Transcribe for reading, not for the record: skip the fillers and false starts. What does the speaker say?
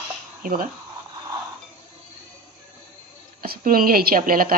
हे बघा, असं पिळून घ्यायची आपल्याला.